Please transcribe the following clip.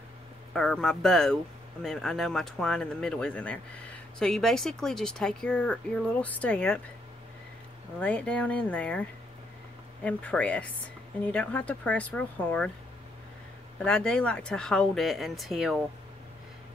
Or my bow. I mean, I know my twine in the middle is in there. So you basically just take your little stamp, lay it down in there, and press. And you don't have to press real hard, but I do like to hold it until